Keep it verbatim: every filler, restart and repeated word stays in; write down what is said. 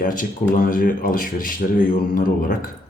Gerçek kullanıcı alışverişleri ve yorumları olarak.